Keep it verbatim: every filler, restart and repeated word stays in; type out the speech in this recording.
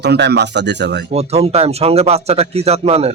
প্রথম টাইম বাচ্চা দিয়েছে ভাই। প্রথম টাইম। সঙ্গে বাচ্চাটা কি জাত মানে?